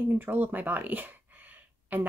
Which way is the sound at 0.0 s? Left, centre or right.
Right.